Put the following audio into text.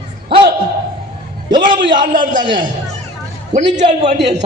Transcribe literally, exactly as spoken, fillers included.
ஆ, எவ்வளவு பெரிய ஆளா இருந்தாங்க பொன்னிச்சாமி பாண்டியன்.